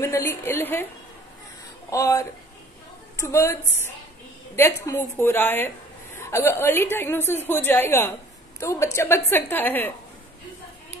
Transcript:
Terminally ill है और towards death move हो रहा है। अगर अर्ली डायग्नोसिस हो जाएगा तो वो बच्चा बच सकता है।